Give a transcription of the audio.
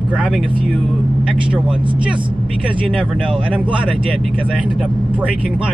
Grabbing a few extra ones just because you never know, and I'm glad I did because I ended up breaking my